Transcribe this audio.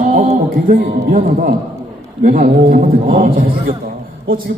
굉장히 미안하다. 내가 잘못했다. 잘생겼다. 지금.